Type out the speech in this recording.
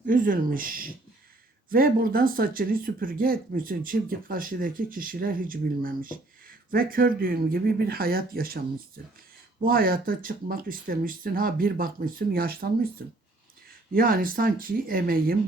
Üzülmüş. Ve buradan saçını süpürge etmişsin. Çünkü karşıdaki kişiler hiç bilmemiş. Ve kör düğüm gibi bir hayat yaşamışsın. Bu hayata çıkmak istemişsin. Ha bir bakmışsın yaşlanmışsın. Yani sanki emeğin.